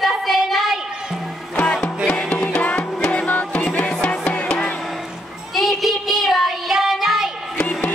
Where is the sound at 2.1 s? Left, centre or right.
Left.